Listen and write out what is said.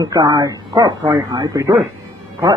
กายก็พลอยหายไปด้วย เพราะ